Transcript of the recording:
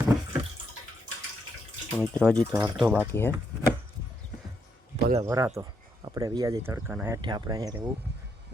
તો મિત્રો, હજી તો અડધો બાકી છે, ભલે ભરાતો. આપણે વ્યાજી તડકાના હેઠે આપણે અહીંયા રહેવું.